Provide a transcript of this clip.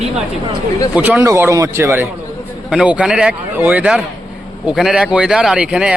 প্রচণ্ড গরম হচ্ছে এবারে, মানে ওখানের এক ওয়েদার আর এখানে।